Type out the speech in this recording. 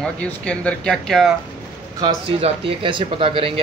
कि उसके अंदर क्या क्या खास चीज़ आती है, कैसे पता करेंगे।